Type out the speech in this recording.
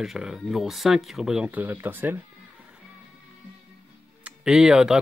Numéro 5 qui représente Reptincel. Et